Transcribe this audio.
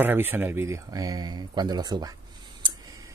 Reviso en el vídeo cuando lo suba.